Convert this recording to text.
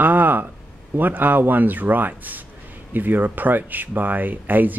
What are one's rights if you're approached by AZDA?